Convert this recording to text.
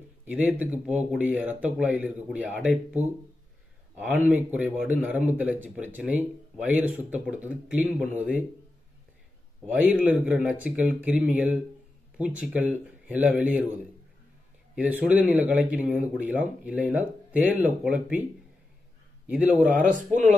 இதயத்துக்கு போகக்கூடிய இரத்த குழாயில் இருக்கக்கூடிய அடைப்பு, ஆண்மை குறைபாடு, நரம்பு தளர்ச்சி பிரச்சனை, வயிறு சுத்தப்படுத்துவது, க்ளீன் பண்ணுவது, வயிறில் இருக்கிற நச்சுக்கள், கிருமிகள், பூச்சிக்கள் எல்லாம் வெளியேறுவது. இதை சுடுதண்ணியில் கலக்கி நீங்கள் வந்து குடிக்கலாம். இல்லைன்னா தேனில் குழப்பி இதில் ஒரு அரை ஸ்பூன்.